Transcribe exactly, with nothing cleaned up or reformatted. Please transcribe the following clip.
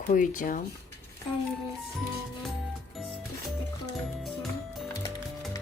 Koyacağım. Ben de şöyle üst üste koyacağım.